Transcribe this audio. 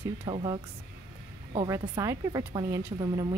Two tow hooks. Over at the side, we have our 20-inch aluminum